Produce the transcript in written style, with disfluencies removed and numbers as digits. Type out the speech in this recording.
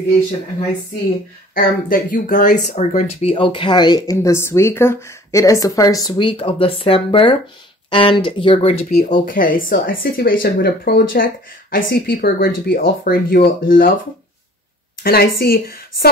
And I see that you guys are going to be okay in this week. It is the first week of December and you're going to be okay. So a situation with a project, I see people are going to be offering you love. And I see some